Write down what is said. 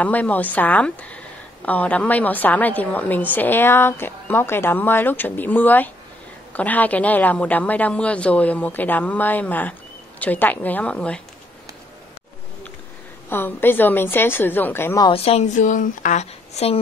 Mây màu xám. Đám mây màu xám này thì bọn mình sẽ móc cái đám mây lúc chuẩn bị mưa ấy. Còn hai cái này là một đám mây đang mưa rồi và một cái đám mây mà trời tạnh rồi nhá mọi người. Bây giờ mình sẽ sử dụng cái màu xanh dương, xanh.